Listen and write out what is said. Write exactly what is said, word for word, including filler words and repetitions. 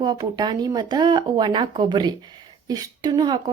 ಪುಟಾಣಿ ಮತ್ತು ಒಣ ಕೊಬ್ಬರಿ ಇಷ್ಟನ್ನು ಹಾಕೊಂಡು.